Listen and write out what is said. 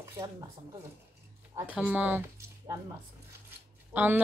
Yanmasın kızım. Ateşte Tamam. yanmasın. Anladım.